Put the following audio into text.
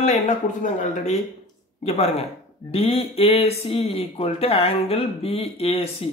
என்ன கொடுத்துருந்தாங்க ஆல்ரெடி? இங்கே பாருங்க, DAC equal to angle BAC.